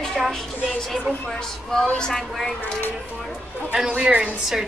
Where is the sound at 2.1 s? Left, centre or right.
Centre.